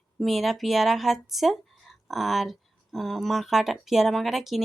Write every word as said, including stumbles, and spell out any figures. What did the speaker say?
মেয়েরা পেয়ারা খাচ্ছে, আর মাখাটা, পেয়ারা মাখাটা কিনে।